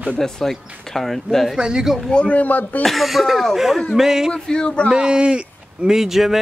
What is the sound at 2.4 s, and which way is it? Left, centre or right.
Speech, left.